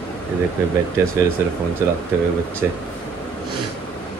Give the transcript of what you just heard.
ये देखो बैठे सवेरे सवेरे फोन चलाते हुए बच्चे।